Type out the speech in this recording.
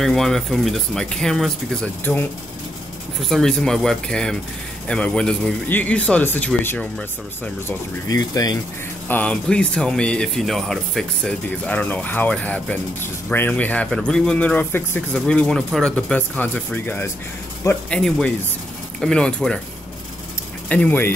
Why am I filming this on my cameras? Because I don't, for some reason, my webcam and my Windows movie. You saw the situation over my SummerSlam results review thing. Please tell me if you know how to fix it, because I don't know how it happened. It just randomly happened. I really want to know how to fix it because I really want to put out the best content for you guys. But anyways, let me know on Twitter. Anyways.